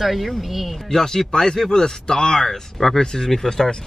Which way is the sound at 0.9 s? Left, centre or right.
Centre.